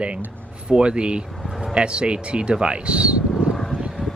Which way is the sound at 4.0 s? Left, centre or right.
Centre.